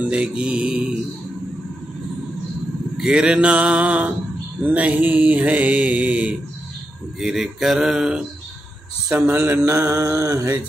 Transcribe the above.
जिंदगी। गिरना नहीं है, गिर कर संभलना है।